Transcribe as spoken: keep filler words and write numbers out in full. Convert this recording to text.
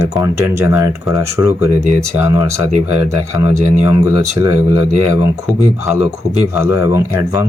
Content generate করা শুরু করে দিয়েছি আনোয়ার সাদি ভাইয়ের দেখানো যে নিয়মগুলো ছিল এগুলো দিয়ে, এবং খুবই ভালো, খুবই ভালো এবং অ্যাডভান্স।